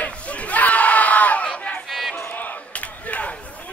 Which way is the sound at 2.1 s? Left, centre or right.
Left.